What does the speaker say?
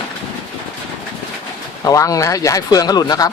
ระวังนะฮะอย่าให้เฟืองเขาหลุดนะครับ